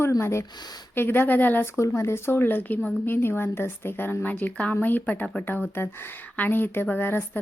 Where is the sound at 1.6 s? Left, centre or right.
Left.